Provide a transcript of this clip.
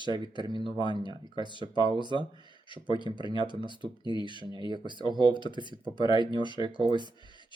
Ще відтермінування, якась ще пауза, щоб потім прийняти наступні рішення і якось оговтатись від попереднього ще якогось.